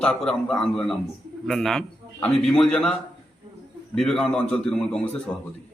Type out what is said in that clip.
তারপরে আমরা আন্দোলনে নামবো। আপনার নাম? আমি বিমল জানা, বিবেকানন্দ অঞ্চল তৃণমূল কংগ্রেসের সভাপতি।